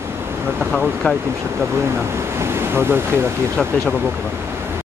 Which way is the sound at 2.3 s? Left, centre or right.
Right.